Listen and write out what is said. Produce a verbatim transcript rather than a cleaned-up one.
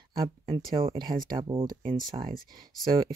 up until it has doubled in size. So if